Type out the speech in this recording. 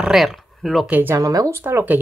Barrer lo que ya no me gusta, lo que